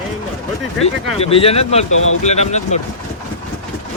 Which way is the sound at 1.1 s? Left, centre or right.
Centre.